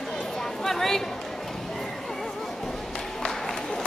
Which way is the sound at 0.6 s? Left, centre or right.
Centre.